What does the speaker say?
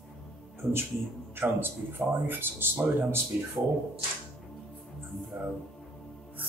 Punch speed, challenge speed 5, so slow it down to speed 4 and go.